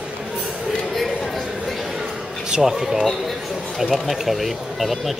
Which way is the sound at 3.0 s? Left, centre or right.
Centre.